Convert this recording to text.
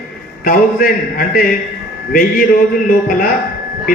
1000 అంటే 1000 రోజుల లోపల.